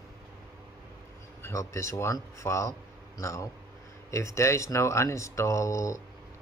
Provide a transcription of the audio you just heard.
I hope this one file. Now if there is no uninstall.